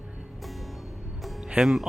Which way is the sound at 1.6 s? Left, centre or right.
Centre.